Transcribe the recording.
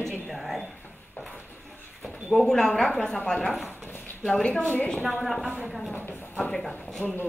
Felicitări! Gogu Laura, clasa a 4-a. Laurica, unde ești? Laura a plecat. A plecat. Bun, bun.